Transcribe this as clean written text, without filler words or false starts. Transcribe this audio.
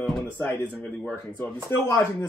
when the site isn't really working. So if you're still watching this